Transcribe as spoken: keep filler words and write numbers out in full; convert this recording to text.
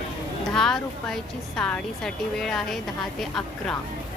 दहा रुपयाची साडीसाठी वेळ आहे दहा ते अकरा.